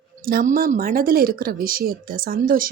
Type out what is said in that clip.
நம்ம மனதில் இருக்கிற விஷயத்த சந்தோஷம்.